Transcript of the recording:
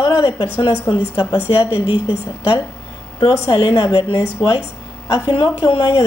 De personas con discapacidad del DIF estatal, Rosa Elena Bernés Weiss, afirmó que un año